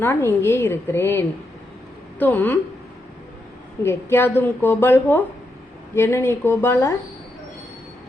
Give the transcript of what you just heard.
நான் இங்கே இருக்கிறேன். தும் இங்கே கியா தும் கோபால் ஹோ? என்ன நீ கோபாலா?